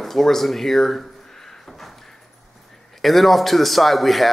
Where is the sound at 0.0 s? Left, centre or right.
Centre.